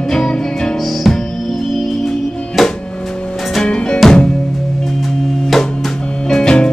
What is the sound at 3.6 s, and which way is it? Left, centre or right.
Music, left.